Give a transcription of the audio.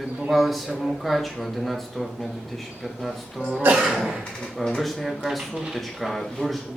Відбувалося в Мукачево 11 липня 2015 року. Вийшла якась сутичка, дуже,